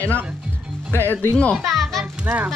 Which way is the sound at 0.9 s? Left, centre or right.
Left.